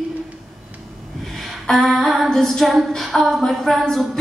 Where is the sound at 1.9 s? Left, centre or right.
Centre.